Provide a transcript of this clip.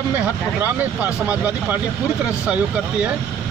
में हर प्रोग्राम में समाजवादी पार्टी पूरी तरह से सहयोग करती है।